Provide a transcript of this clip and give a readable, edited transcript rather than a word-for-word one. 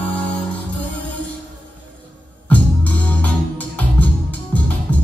(no speech)